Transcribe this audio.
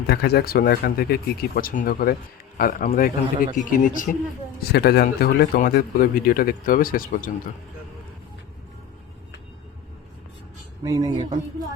দেখা যাক সোনা এখান থেকে কী কী পছন্দ করে আর আমরা এখান থেকে কী কী নিচ্ছি সেটা জানতে হলে তোমাদের পুরো ভিডিওটা দেখতে হবে শেষ পর্যন্ত। নেই নেই এখন।